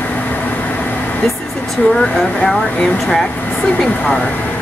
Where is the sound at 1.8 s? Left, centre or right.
Left.